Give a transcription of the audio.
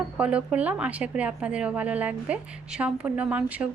Follow করলাম, আশা করি আপনাদেরও ভালো লাগবে। সম্পূর্ণ মাংস।